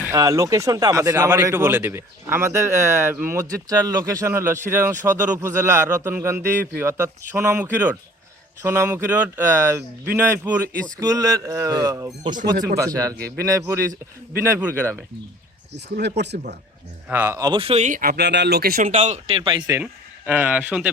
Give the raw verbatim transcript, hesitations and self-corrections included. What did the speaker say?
লোকেশনটা আমাদের আবার একটু বলে দেবে। আমাদের আহ, মসজিদটার লোকেশন হলো সিরাজগঞ্জ সদর উপজেলা, রতনকান্দি ইউপি, অর্থাৎ সোনামুখী রোড, সোনামুখী রোড, আহ, বিনয়পুর স্কুলের আহ, পশ্চিম পাশে আর কি, বিনয়পুর ইস- বিনয়পুর গ্রামে। স্কুল হয়ে পশ্চিম পাড়া। হ্যাঁ, অবশ্যই আপনারা লোকেশনটাও টের পাইছেন, আহ, শুনতে।